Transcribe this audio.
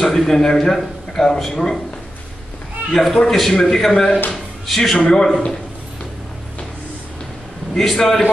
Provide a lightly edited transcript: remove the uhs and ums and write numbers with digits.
Αυτή την ενέργεια, να κάνουμε σίγουρο. Γι' αυτό και συμμετείχαμε σύσσωμοι όλοι. Ύστερα λοιπόν.